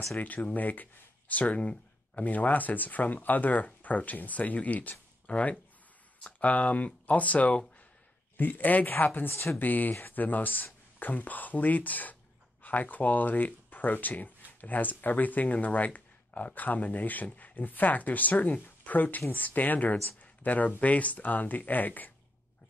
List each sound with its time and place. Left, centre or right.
0.2 s speech: left
8.4 s speech: left
9.3 s a woman's voice: left
9.6 s speech: left
20.2 s a sound: left
20.8 s speech: left